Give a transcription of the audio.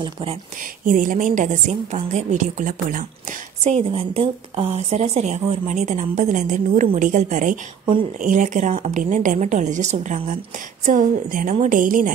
சொல்ல போகிறேன். இது இளமையின் ரகசியம். வாங்க வீடியோக்குள்ளே போகலாம். ஸோ இது வந்து சராசரியாக ஒரு மனிதன் 50லேருந்து 100 முடிகள் வரை இழக்கிறான் அப்படின்னு டெர்மட்டாலஜிஸ்ட் சொல்கிறாங்க. ஸோ தினமும் டெய்லி.